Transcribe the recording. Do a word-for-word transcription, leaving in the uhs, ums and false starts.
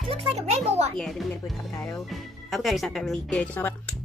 It looks like a rainbow one. Yeah, then I'm gonna put avocado. Avocado is not that really good. It's not.